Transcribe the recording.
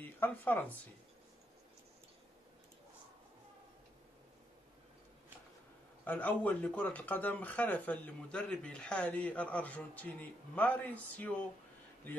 الفرنسي. الأول لكرة القدم خلفا لمدربه الحالي الأرجنتيني ماريسيو.